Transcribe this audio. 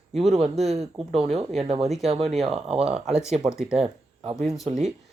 இவர் வந்து கூப்பிட்டவனையும் என்னை மதிக்காமல் நீ அலட்சியப்படுத்திட்ட அப்படின்னு சொல்லி.